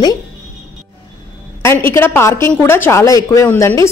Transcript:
And ఇక్కడ parking కూడా చాలా ఎక్కువే ఉందండి.